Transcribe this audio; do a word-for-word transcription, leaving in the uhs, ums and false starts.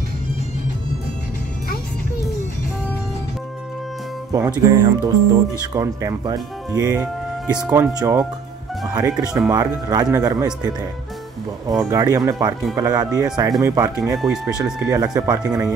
पहुंच गए हम दोस्तों इस्कॉन टेम्पल। ये इस्कॉन चौक हरे कृष्ण मार्ग राजनगर में स्थित है और गाड़ी हमने पार्किंग पर लगा दी है। साइड में ही पार्किंग है, कोई स्पेशल इसके लिए अलग से पार्किंग नहीं है।